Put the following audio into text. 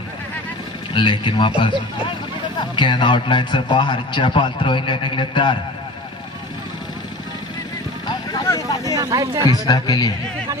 लेकिन वहां पर गेंद आउटलाइन से बाहर। जयपाल थ्रोइंग लेने के लिए तैयार कृष्णा के लिए।